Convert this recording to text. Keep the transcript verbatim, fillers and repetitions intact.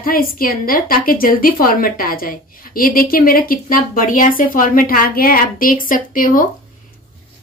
था इसके अंदर, ताकि जल्दी फॉर्मेट आ जाए। ये देखिए मेरा कितना बढ़िया से फॉर्मेट आ गया है, आप देख सकते हो।